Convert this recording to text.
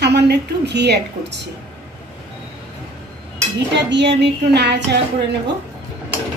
সামান্য একটু ঘি অ্যাড করছি। ঘিটা দিয়ে আমি একটু নাড়াচাড়া করে নেব।